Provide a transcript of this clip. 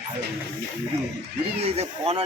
இருக்குது, இது போன.